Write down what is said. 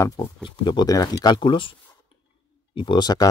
Pues, yo puedo tener aquí cálculos y puedo sacar.